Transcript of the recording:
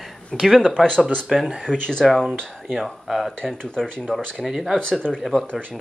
Given the price of this pen, which is around $10 to $13 Canadian, I would say about $13.